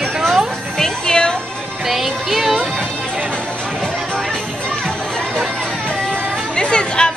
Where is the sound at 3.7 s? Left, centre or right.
Centre.